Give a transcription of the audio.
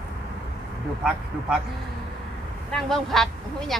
ดูผัก ดูผัก นั่งเบิ่งผัก ไม่หยั